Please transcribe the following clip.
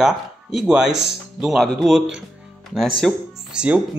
Iguais de um lado e do outro, né? Se eu